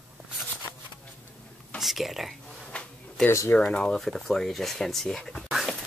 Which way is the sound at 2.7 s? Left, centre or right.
Left.